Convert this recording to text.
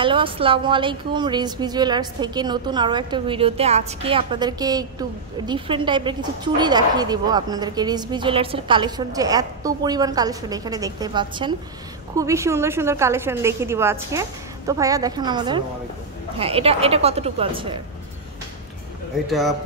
Hello, আসসালামু আলাইকুম। Rizvi jewellers থেকে নতুন আরও একটা ভিডিওতে আজকে আপনাদেরকে একটু ডিফারেন্ট টাইপের কিছু চুড়ি দেখিয়ে দিব। আপনাদেরকে রিজভী জুয়েলার্সের কালেকশন, যে এত পরিমাণ কালেকশন এখানে দেখতে পাচ্ছেন, খুবই সুন্দর সুন্দর কালেকশন দেখিয়ে দিব আজকে। তো ভাইয়া দেখেন আমাদের। হ্যাঁ, এটা কতটুকু আছে? এটা।